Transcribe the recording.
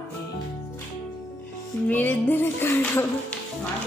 మీరిద్దరు.